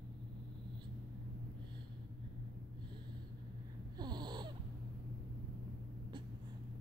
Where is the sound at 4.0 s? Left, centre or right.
Centre.